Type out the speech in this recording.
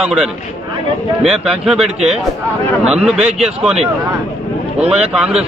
అని మేము పెన్షన్ పెడితే నన్ను బేస్ చేసుకొని పుల్లయ్య కాంగ్రెస్.